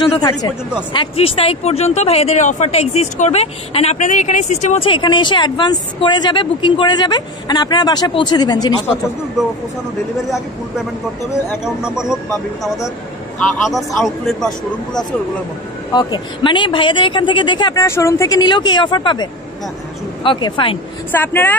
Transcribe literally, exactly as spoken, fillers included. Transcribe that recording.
পর্যন্ত থাকছে, একত্রিশ তারিখ পর্যন্ত ভাইয়াদের অফারটা এক্সিস্ট করবে। এন্ড আপনাদের এখানে সিস্টেম হচ্ছে এখানে এসে অ্যাডভান্স করে যাবে, বুকিং করে যাবে, এন্ড আপনারা বাসায় পৌঁছে দিবেন জিনিসপত্র। পৌঁছানো ডেলিভারি আগে ফুল পেমেন্ট করতে হবে, অ্যাকাউন্ট নাম্বার হোক বা বিভিন্ন আমাদের আদার্স আউটলেট বা শোরুমগুলো আছে ওইগুলোর মধ্যে। ওকে, মানে ভাইয়াদের এখান থেকে দেখে আপনারা শোরুম থেকে নিলেও কি এই অফার পাবে? হ্যাঁ। Okay fine. So আপনারা।